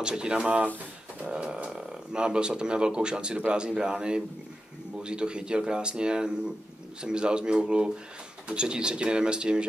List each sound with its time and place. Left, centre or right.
0.0 s speech: centre